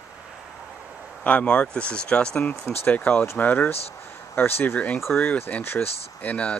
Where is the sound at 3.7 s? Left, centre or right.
Left.